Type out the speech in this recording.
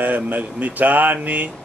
Mitaani.